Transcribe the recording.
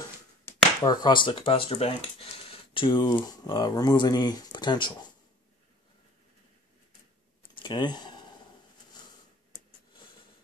Or across the capacitor bank to remove any potential. Okay.